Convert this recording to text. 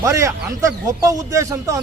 మరి అంత గొప్ప ఉద్దేశంతో.